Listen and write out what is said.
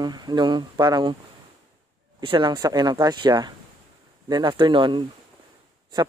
Nung parang isa lang sakyan ng kasya. Then after nun, sa